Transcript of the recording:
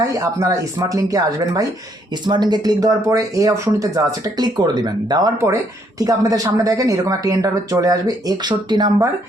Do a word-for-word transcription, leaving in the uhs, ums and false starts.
আপনারা স্মার্ট লিঙ্কে আসবেন ভাই। স্মার্ট লিঙ্কে ক্লিক দেওয়ার পরে এই অপশনটিতে যা আছে একটা ক্লিক করে দিবেন। দেওয়ার পরে ঠিক আপনাদের সামনে দেখেন এরকম একটা ইন্টারফেস চলে আসবে, একষট্টি নাম্বার।